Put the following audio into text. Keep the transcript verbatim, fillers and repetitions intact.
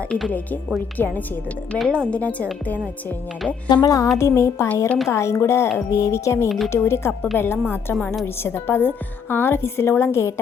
ഇതിലേക്ക് ഒഴിക്കുകയാണ് ചെയ്തത്. വെള്ളം എന്തിനാണ് ചേർത്തതെന്ന് വെച്ച് കഴിഞ്ഞാൽ, നമ്മൾ ആദ്യമേ പയറും കായും കൂടെ വേവിക്കാൻ വേണ്ടിയിട്ട് ഒരു കപ്പ് വെള്ളം മാത്രമാണ് ഒഴിച്ചത്. അപ്പോൾ അത് ആറ് വിസിലോളം കേട്ട.